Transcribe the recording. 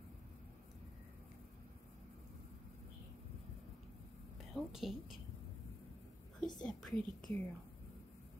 Pound cake? Who's that pretty girl?